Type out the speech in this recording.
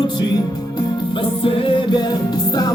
Bez ciebie.